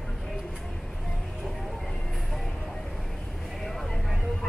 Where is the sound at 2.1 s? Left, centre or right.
Centre.